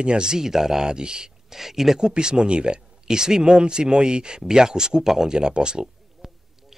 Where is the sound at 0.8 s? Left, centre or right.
Right.